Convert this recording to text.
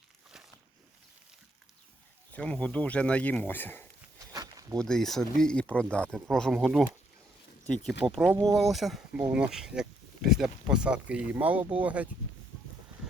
В цьому году вже наїмося. Буде і собі, і продати. В прошлому году тільки попробувалося, бо воно ж як після посадки її мало було геть.